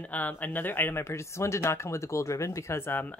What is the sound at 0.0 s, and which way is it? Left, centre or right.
Speech, left.